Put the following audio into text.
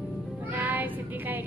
Guys, hindi kay.